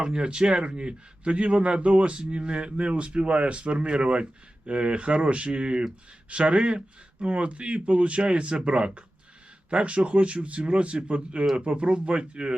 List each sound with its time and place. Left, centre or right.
0.0 s a man's voice: right